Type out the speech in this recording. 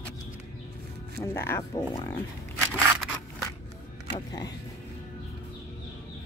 And the apple one. Okay.